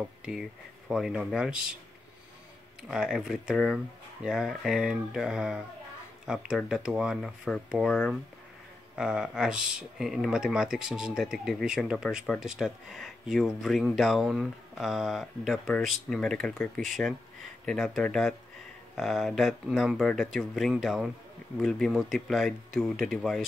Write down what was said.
The polynomials, every term, yeah, and after that one, perform as in mathematics and synthetic division, the first part is that you bring down the first numerical coefficient. Then after that, that number that you bring down will be multiplied to the divisor.